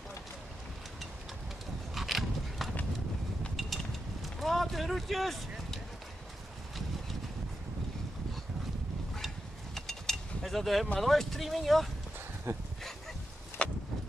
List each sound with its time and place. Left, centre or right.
2.0 s a sound: centre
9.8 s mechanisms: centre
11.0 s speech: centre
12.5 s speech: right
13.6 s vehicle: centre